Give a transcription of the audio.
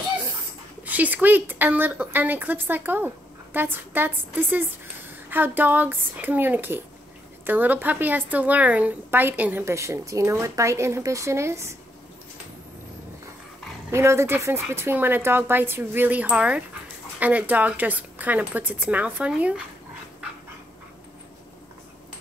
She squeaked and Eclipse let go. This is how dogs communicate. The little puppy has to learn bite inhibition. Do you know what bite inhibition is? You know the difference between when a dog bites you really hard and a dog just kind of puts its mouth on you?